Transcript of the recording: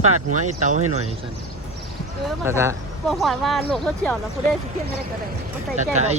ฟาดหัวไอ้เต๋าให้หน่อยซั่น เออมัน แล้วก็ บ่ฮอดว่าโลกโซเชียลแล้วผู้ใดสิเขียนจั่งใดก็ได้บ่ใส่ใจดอก